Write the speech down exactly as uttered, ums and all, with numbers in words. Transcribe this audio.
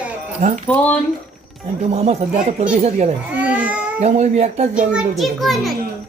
हा. कोण? आणि तो मामा सध्या आता परदेशात गेला आहे, त्यामुळे मी एकटाच जॉगिंग करतो सध्या.